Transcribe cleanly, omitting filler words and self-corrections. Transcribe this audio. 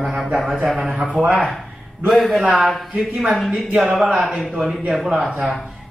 นะครับอย่าน้อยใจมานะครับ เพราะว่าด้วยเวลาคลิปที่มันนิดเดียวแล้วเวลาเต็มตัวนิดเดียวพวกเราอาจจะ